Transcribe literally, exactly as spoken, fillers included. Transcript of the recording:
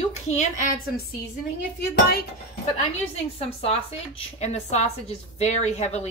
You can add some seasoning if you'd like, but I'm using some sausage, and the sausage is very heavily